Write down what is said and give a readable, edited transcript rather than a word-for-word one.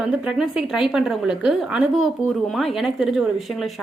வந்து ப்ரெக்னன்சிக்கு ட்ரை பண்ணுறவங்களுக்கு அனுபவபூர்வமாக எனக்கு தெரிஞ்ச ஒரு விஷயங்களை.